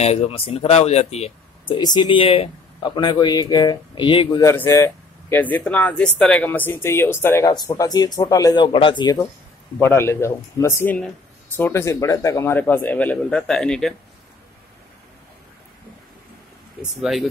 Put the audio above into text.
जो मशीन खराब हो जाती है। तो इसीलिए अपने को एक यही गुजारिश है कि जितना जिस तरह का मशीन चाहिए उस तरह का, छोटा चाहिए छोटा ले जाओ, बड़ा चाहिए तो बड़ा ले जाओ। मशीन छोटे से बड़े तक हमारे पास अवेलेबल रहता है एनी टाइम। इस भाई को।